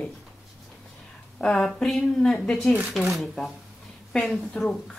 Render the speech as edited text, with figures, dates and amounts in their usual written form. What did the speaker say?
De ce este unică? Pentru